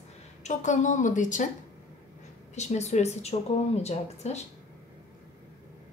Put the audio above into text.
Çok kalın olmadığı için pişme süresi çok olmayacaktır.